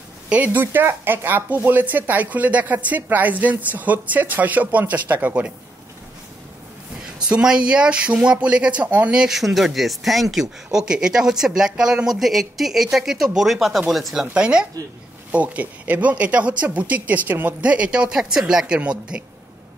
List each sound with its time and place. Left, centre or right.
0.3 s speech: right
7.2 s speech: centre
14.3 s speech: centre